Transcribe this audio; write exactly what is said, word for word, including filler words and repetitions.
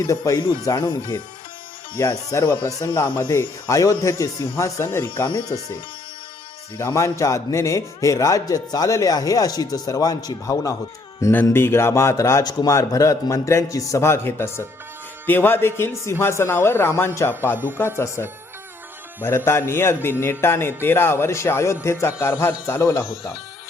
पैलू जाणून घेत. या सर्व प्रसंगामध्ये अयोध्येचे सिंहासन रिकामेच असे. श्रीरामांच्या आज्ञेने हे राज्य चालले आहे अशीच सर्वांची भावना होती. नंदी ग्रामात राजकुमार भरत मंत्र्यांची सभा घेत असत, तेव्हा देखील सिंहासनावर रामांच्या पादुकाच असत. भरतानी अगदी नेटाने तेरा वर्ष अयोध्येचा कारभार चालवला होता.